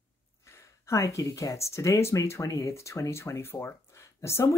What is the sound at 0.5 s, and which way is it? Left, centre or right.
Speech, left.